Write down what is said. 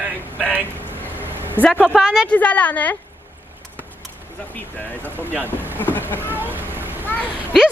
Bang, bang. Zakopane czy zalane? Zapite, zapomniane. Wiesz,